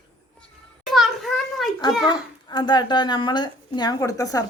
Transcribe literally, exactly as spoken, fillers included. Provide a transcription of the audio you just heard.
അപ്പോൾ അതാട്ടോ നമ്മൾ ഞാൻ കൊടുത്ത.